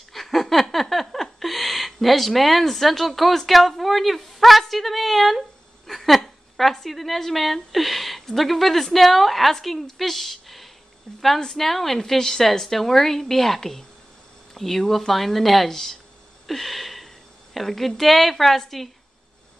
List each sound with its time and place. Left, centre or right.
0.1 s a sound: centre
2.6 s a woman's voice: centre
11.3 s a woman's voice: centre
11.6 s a woman's voice: centre
16.4 s a sound: centre
17.6 s a woman's voice: centre